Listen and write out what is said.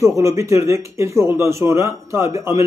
İlkokulu bitirdik. İlkokuldan sonra tabi amel.